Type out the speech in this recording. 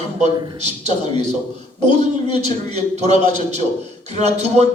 한번 십자가 위에서 모든 인류의 죄를 위해 돌아가셨죠. 그러나 두 번.